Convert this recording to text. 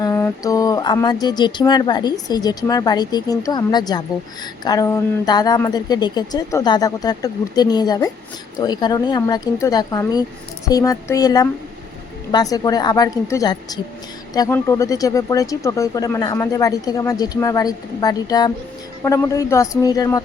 তো আমার যে জেঠিমার বাড়ি, সেই জেঠিমার বাড়িতেই কিন্তু আমরা যাব, কারণ দাদা আমাদেরকে ডেকেছে। তো দাদা কোথাও একটা ঘুরতে নিয়ে যাবে, তো এই কারণেই আমরা কিন্তু দেখো আমি সেই মাত্রই এলাম বাসে করে, আবার কিন্তু যাচ্ছি। তো এখন টোটোতে চেপে পড়েছি। টোটোয় করে মানে আমাদের বাড়ি থেকে আমার জেঠিমার বাড়িটা মোটামুটি ওই 10 মিনিটের মতো।